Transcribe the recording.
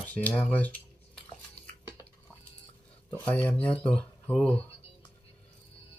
Ya guys. Untuk ayamnya tuh.